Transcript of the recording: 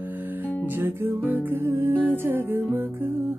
जगमग जगमग।